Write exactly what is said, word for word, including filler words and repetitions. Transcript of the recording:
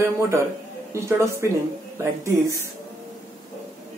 Motor, instead of spinning like this,